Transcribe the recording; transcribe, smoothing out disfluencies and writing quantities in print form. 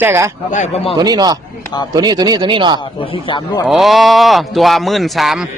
ใจ้กะ ได้ประมาณ ตัวนี้เนาะ ครับ ตัวนี้ ตัวนี้ ตัวนี้เนาะ ตัวที่สามลวด อ๋อ ตัว 13,000